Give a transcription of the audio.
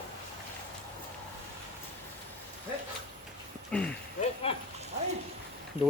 ดู